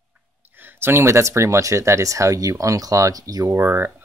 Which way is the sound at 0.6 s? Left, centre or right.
Right.